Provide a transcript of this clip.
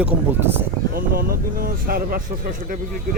এরকম বলতেছে। অন্য অন্য দিনও 550-600 টাকা বিক্রি করি।